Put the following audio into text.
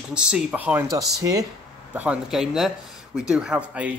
You can see behind us here, behind the game there, we do have a